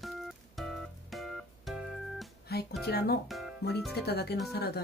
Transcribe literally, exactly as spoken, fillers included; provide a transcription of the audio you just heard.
はい、こちらの盛り付けただけのサラダ。